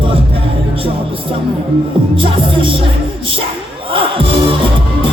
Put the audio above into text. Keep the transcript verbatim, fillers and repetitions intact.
Just you shit, shit.